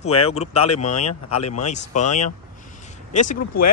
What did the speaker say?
É o grupo da Alemanha, Alemanha, Espanha. Esse grupo E,